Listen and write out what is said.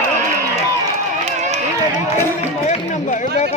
एक नंबर।